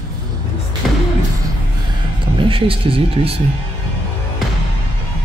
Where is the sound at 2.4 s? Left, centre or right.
Right.